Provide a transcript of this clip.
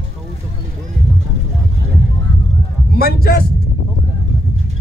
મંચસ્થ.